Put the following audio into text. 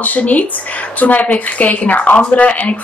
Ze niet. Toen heb ik gekeken naar andere en ik